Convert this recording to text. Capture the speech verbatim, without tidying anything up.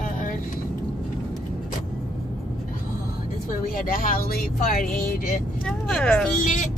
Oh, this is where we had the Halloween party, A J. Oh. It was lit.